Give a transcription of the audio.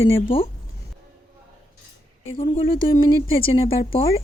নেব। বেগুনগুলো 2 মিনিট ভেজে নেবার পর।